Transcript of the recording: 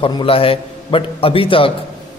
Formula है, but अभी तक।